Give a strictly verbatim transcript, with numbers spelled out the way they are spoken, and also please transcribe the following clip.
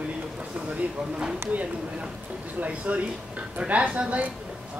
मैले यो प्रश्न गरेँ, गर्न मिल्थ्यो या मिल्दैन, त्यसको लागि सरी। र डायरेक्टर साहबलाई।